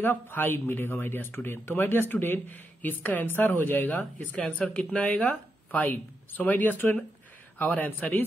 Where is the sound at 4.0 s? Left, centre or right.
Centre.